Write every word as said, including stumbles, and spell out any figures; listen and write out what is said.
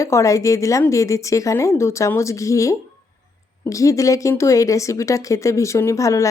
কড়াই দিয়ে দিলাম, দিয়ে দিচ্ছি এখানে দু চামচ ঘি। ঘি দিলে কিন্তু এই রেসিপিটা খেতে ভীষণই ভালো লাগে।